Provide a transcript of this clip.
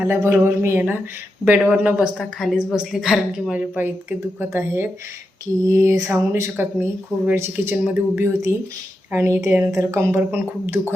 आल्याबरोबर मी आहे ना बेडवर न बसता खालीच बसले, कारण की माझे पाय इतके दुखत आहेत की सांगू नाही शकत. मी खूप वेळची किचनमध्ये उभी होती आणि त्यानंतर कंबर पण खूप दुखत.